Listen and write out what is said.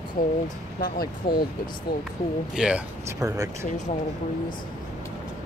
Cold. Not like cold, but just a little cool. Yeah, it's perfect. Occasional little breeze.